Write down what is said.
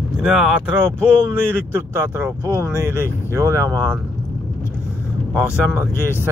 Yine atrof полный ilik turibdi, atrof полный ilik. Yo'l yomon. Oqshom.